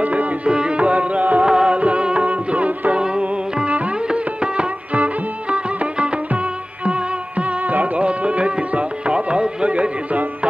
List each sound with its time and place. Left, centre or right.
0.0 s music: right
0.5 s music: right
1.4 s music: right
3.0 s music: right